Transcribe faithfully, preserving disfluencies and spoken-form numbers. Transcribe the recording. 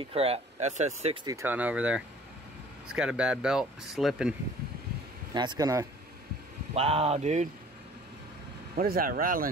Crap, that's that sixty ton over there. It's got a bad belt, slipping. That's gonna, wow, dude. What is that rattling?